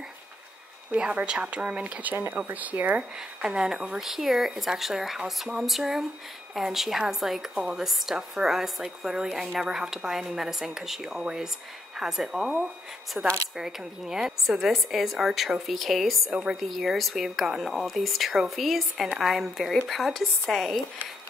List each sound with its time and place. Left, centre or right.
0.9 s speech: right
3.0 s a woman's voice: centre
16.3 s a woman's voice: centre
16.5 s a woman's voice: centre